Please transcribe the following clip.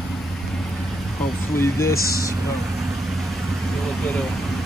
Hopefully this little bit of